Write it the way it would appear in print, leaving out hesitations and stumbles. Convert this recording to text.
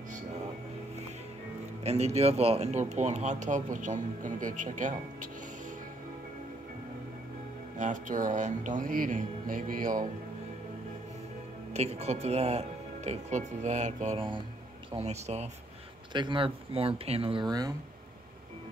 So, and they do have an indoor pool and hot tub, which I'm gonna go check out. After I'm done eating, maybe I'll take a clip of that, but it's all my stuff. Take another more pan of the room.